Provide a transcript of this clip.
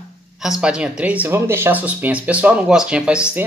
Raspadinha 3, vamos deixar suspense. O pessoal não gosta que a gente faz